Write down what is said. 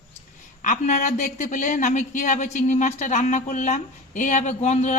আপনারা দেখতে পেলেন আমি কীভাবে চিংড়ি মাছটা রান্না করলাম। এইভাবে গন্ধ।